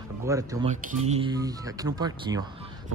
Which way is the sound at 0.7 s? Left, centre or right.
Right.